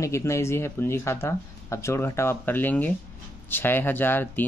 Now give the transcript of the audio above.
कितना इजी है पूंजी खाता। अब जोड़ घटाव आप कर लेंगे। 6300।